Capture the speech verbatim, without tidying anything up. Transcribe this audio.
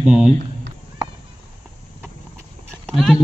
Ball. हा चेंडू.